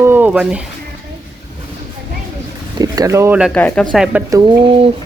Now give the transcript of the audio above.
บัดนี้ ติดกะโหลแล้วก็กับใส่ประตู